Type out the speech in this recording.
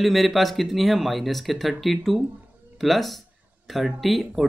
मेरे पास कितनी है, माइनस के 32 प्लस 30 और।